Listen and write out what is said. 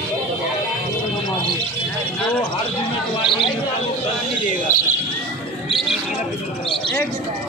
वो हर जुम्मे इतवार नहीं देगा। एक।